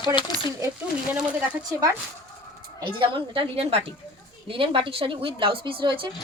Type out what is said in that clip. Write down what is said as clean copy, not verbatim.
তারপর একটু লিনেনের মধ্যে দেখাচ্ছি এবার। এই যে যেমন এটা linen batik sari with blouse piece রয়েছে।